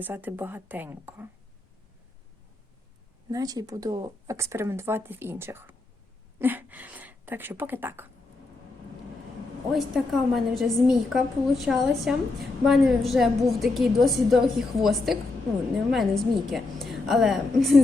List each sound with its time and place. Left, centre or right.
0.0 s speech: centre
3.2 s speech: centre
9.7 s a woman's voice: centre